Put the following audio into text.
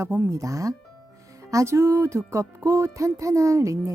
봅니다. 아주 두껍고 탄탄한 린넨.